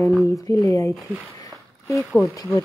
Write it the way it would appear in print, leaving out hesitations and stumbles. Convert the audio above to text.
मीज़ भी ले आई थी। एक और थी वो।